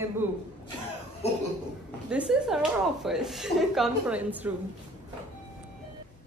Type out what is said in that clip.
This is our office conference room.